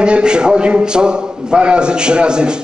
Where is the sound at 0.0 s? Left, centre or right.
Right.